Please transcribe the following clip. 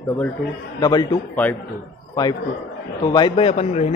22 22 52 52। तो वाहिद भाई अपन रहने।